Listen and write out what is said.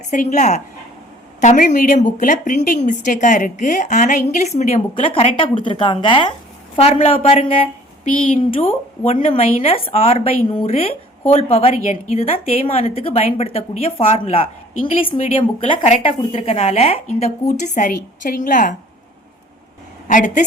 சரிங்களா? தமிழ் மீடியம் புக்கில் பிரிண்டிங் மிஸ்டேக்காக இருக்குது. ஆனால் இங்கிலீஷ் மீடியம் புக்கில் கரெக்டாக கொடுத்துருக்காங்க. ஃபார்முலாவை பாருங்க. P into 1 minus R by 100 whole power n. இதுதான் தேய்மானத்துக்கு பயன்படுத்தக்கூடிய formula. English medium புக்கில் கரெக்டாக கொடுத்துருக்கனால இந்த கூற்று சரி. சரிங்களா? அடுத்து.